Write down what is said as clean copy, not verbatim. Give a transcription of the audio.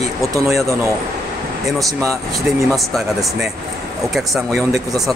音の宿の江ノ島秀美マスターがですね、お客さんを呼んでくださっ